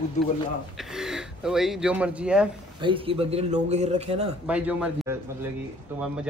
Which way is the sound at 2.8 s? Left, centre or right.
Centre.